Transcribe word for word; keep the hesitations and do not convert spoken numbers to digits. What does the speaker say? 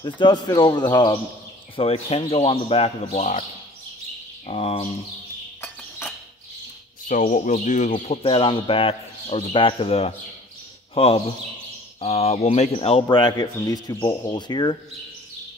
This does fit over the hub, so it can go on the back of the block. Um, so what we'll do is we'll put that on the back, or the back of the hub. Uh, we'll make an L bracket from these two bolt holes here.